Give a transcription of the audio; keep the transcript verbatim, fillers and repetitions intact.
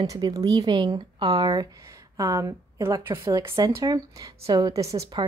To be leaving our um, electrophilic center. So this is partial.